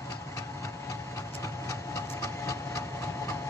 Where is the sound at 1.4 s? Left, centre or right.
Left.